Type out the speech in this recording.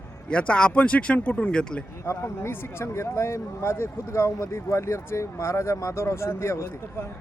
याचा आपण शिक्षण कुठून घेतले? मी शिक्षण घेतलं आहे माझे खुद गावामध्ये ग्वाल्हेरचे महाराजा माधवराव शिंदे होते.